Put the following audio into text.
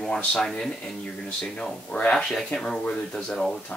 Want to sign in, and you're going to say no. Or actually, I can't remember whether it does that all the time.